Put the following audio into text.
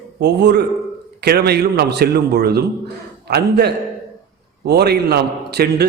ஒவ்வொரு கிழமையிலும் நாம் செல்லும் பொழுதும் அந்த ஓரையில் நாம் சென்று.